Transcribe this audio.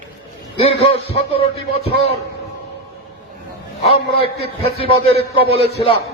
দীর্ঘ 17টি বছর আমরা একটি ফ্যাসিবাদের কবলে ছিলাম।